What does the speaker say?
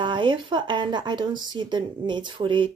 Life, and I don't see the need for it.